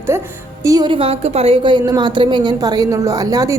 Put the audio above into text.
ഈ ഒരു വാക്ക് പറയുക എന്ന് മാത്രമേ ഞാൻ പറയുന്നുള്ളൂ. അല്ലാതെ.